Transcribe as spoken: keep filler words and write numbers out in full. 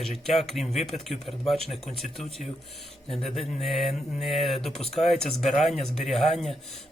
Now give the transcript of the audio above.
Життя, крім випадків, передбачених Конституцією, не, не, не, не допускається збирання, зберігання.